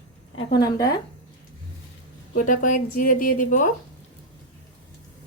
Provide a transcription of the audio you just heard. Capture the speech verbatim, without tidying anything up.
এখন আমরা গোটা কয়েক জিরে দিয়ে দিব।